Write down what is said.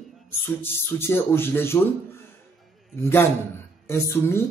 soutien aux Gilets jaunes. Ngan, insoumis.